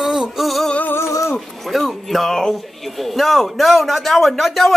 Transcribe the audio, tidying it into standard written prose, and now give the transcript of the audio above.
Ooh, ooh, ooh, ooh, ooh, ooh. No. No, no, not that one, not that one.